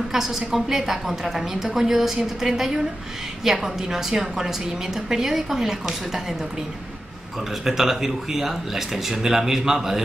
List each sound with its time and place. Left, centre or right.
0.1 s a woman's voice: centre
7.6 s a woman's voice: centre